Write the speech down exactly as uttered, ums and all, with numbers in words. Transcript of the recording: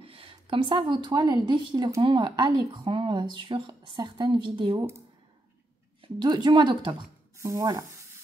Comme ça, vos toiles, elles défileront à l'écran sur certaines vidéos de, du mois d'octobre. Voilà.